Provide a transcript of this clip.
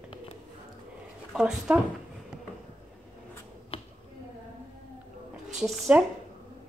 Costa. Accesse.